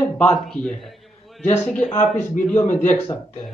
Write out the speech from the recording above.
बात किए हैं, जैसे कि आप इस वीडियो में देख सकते हैं।